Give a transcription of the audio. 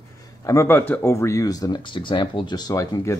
I'm about to overuse the next example just so I can get